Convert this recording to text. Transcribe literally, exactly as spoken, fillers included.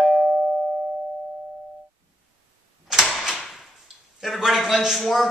Hey everybody, Glenn Schworm.